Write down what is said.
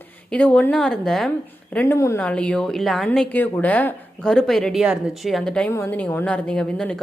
இது ஒன்றா இருந்த 2-3 நாள்லையோ இல்லை அன்னைக்கே கூட கருப்பை ரெடியாக இருந்துச்சு, அந்த டைம் வந்து நீங்கள் ஒன்றா இருந்தீங்க, விந்தணுக்கள்.